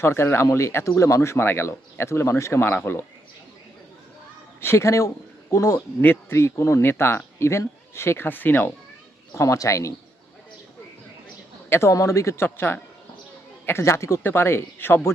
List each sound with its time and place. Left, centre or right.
0.0 s speech: left
4.6 s speech: left
6.0 s speech: left
9.3 s speech: left
11.7 s speech: left